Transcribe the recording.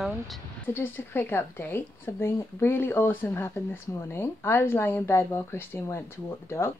So just a quick update, something really awesome happened this morning. I was lying in bed while Christian went to walk the dog.